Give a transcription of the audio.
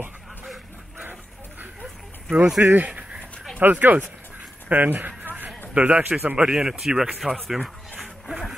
We will see how this goes. And there's actually somebody in a T-Rex costume.